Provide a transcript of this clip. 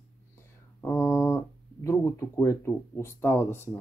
Другото, което остава да се